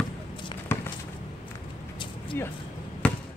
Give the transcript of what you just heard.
Iya.